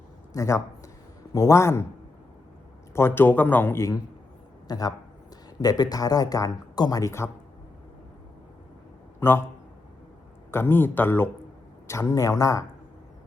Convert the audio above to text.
นะครับ เมื่อวาน พ่อโจกับน้องอุ๋งอิ๋ง นะครับ ได้ไปถ่ายรายการก็มาดีครับ เนาะ ก็มีตลกชั้นแนวหน้า